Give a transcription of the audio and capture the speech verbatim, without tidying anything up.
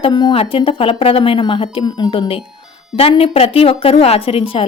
అత్యంత ఫలప్రదమైన మహత్యం ఉంటుంది. దాన్ని ప్రతి ఒక్కరూ ఆచరించాలి.